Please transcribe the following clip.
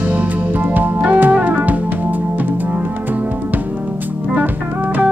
(no speech)